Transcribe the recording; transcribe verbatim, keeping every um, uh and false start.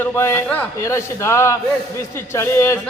रुपये, तेराशे दहा, वीस, तीस, चाळीस.